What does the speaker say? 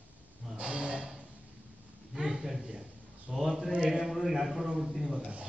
ಹಾಂ, ನೀ ಎಷ್ಟು ಹೇಳ್ತೀಯ? ಸೋತ್ರೆ ಎಡೆ ಮುಳುಗಿ ಹಾಕೊಂಡು ಹೋಗ್ಬಿಡ್ತೀನಿ ಇವಾಗ.